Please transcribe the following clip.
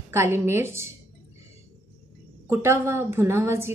काली मिर्च, कुटा हुआ भुना हुआ।